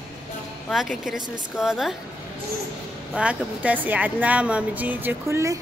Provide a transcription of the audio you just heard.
Waa kan Christmaskooda, waa kan Mumtaas iyo Cadnaa, Maama Jiija kulli.